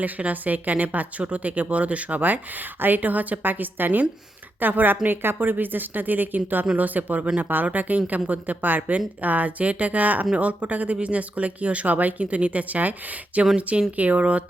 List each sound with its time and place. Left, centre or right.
0.0 s a woman's voice: right